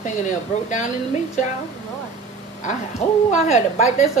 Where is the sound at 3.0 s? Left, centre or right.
Left.